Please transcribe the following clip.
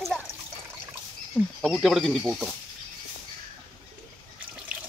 ആ കുട്ടി അവിടെ ചിന്തി പോട്ടോ.